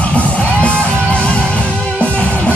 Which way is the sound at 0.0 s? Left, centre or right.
Left.